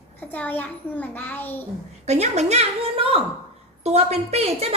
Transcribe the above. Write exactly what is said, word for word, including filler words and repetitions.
พระเจ้าอยากขึ้นมาได้ ก็ยังมาย่างเฮือน้อง ตัวเป็นปี้จะ